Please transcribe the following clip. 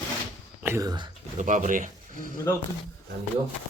इकडं बाबरे. आणि यो.